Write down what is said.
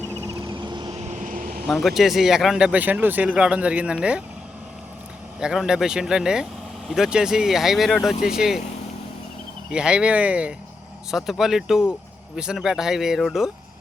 మనకు వచ్చేసి ఎకరం 70 సెంట్లు సేల్కి రావడం జరిగిందండి. ఎకరం 70 సెంట్లు అండి. ఇది వచ్చేసి హైవే రోడ్డు వచ్చేసి ఈ highway Sathupalli to Visannapeta highway road.